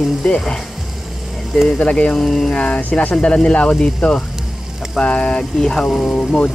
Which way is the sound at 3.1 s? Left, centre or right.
Left.